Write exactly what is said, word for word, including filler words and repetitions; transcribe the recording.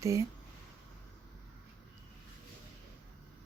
ते.